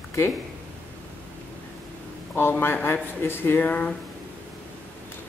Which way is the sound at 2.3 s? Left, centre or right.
Left.